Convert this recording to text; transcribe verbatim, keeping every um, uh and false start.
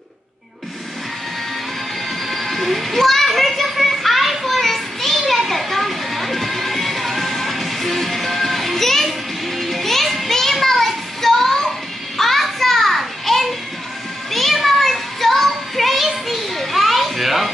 What? Here's your first iPhone is singing at the This, this B M O is so awesome, and B M O is so crazy, right? Yeah.